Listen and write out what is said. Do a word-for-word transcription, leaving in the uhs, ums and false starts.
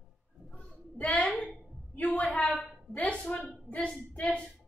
Then you would have this would this this.